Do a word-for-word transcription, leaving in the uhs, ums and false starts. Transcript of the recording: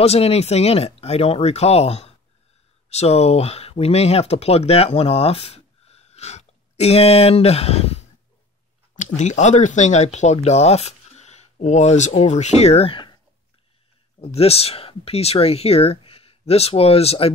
Wasn't anything in it, I don't recall. So we may have to plug that one off. And the other thing I plugged off was over here, this piece right here. This was, I